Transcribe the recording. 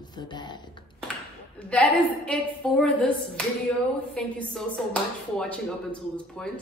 The bag. That is it for this video. Thank you so, so much for watching up until this point.